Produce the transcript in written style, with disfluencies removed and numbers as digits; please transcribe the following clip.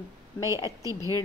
में इतनी भीड़।